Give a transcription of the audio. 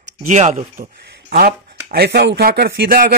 जी हाँ दोस्तों, आप ऐसा उठाकर सीधा अगर